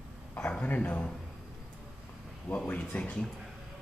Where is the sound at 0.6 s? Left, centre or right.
Left.